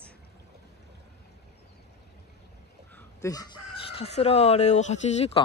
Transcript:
で、ひたすらあれを8時間。